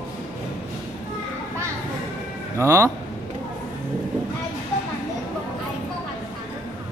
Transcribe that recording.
어? 나 이거 만드는 거 알 것 같아.